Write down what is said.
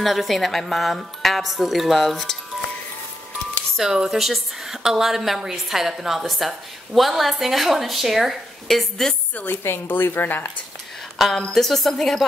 Another thing that my mom absolutely loved. So there's just a lot of memories tied up in all this stuff. One last thing I want to share is this silly thing, believe it or not. This was something I bought.